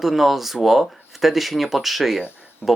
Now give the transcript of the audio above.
Zło wtedy się nie podszyje, bo.